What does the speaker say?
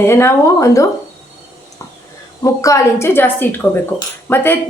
ನಾವು ಒಂದು 3/4 ಇಂಚು ಜಾಸ್ತಿ ಇಟ್ಕೋಬೇಕು. ಮತ್ತು.